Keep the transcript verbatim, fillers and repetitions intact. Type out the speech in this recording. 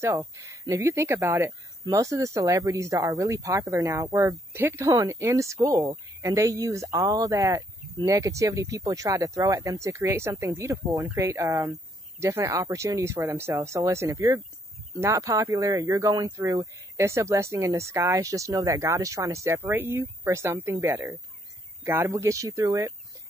And if you think about it, most of the celebrities that are really popular now were picked on in school, and they use all that negativity people try to throw at them to create something beautiful and create, um, different opportunities for themselves. So listen, if you're not popular and you're going through, it's a blessing in disguise. Just know that God is trying to separate you for something better. God will get you through it.